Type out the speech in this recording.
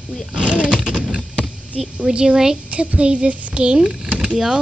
Would you like to play this game? We all